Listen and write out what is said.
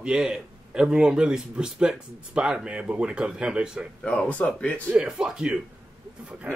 Yeah, everyone really respects Spider-Man, but when it comes to him, they say, oh, what's up, bitch? Yeah, fuck you. Fuck.